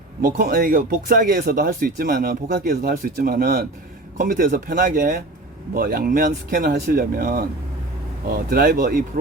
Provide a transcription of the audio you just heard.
뭐 이거 복사기에서도 할 수 있지만은, 복합기에서도 할 수 있지만은 컴퓨터에서 편하게 뭐 양면 스캔을 하시려면 드라이버 이.